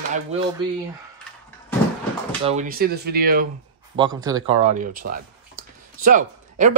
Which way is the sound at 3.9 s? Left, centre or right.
Centre.